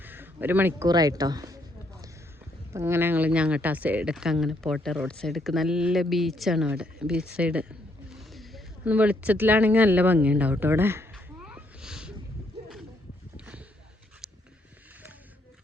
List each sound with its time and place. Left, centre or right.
0.0 s speech: centre
2.7 s speech: centre
13.3 s a sound: centre